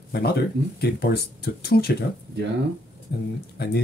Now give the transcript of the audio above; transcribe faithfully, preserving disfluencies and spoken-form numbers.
My mother Mm. gave birth to two children, Yeah. and I need.